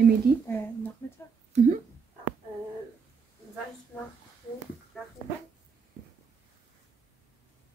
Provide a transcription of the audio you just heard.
Midi. Nachmittag. Mhm. Was machst du Nachmittag?